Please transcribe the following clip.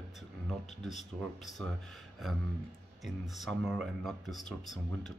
Not disturbs in summer and not disturbs in winter.